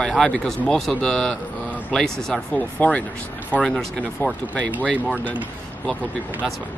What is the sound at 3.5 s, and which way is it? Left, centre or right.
Speech, centre.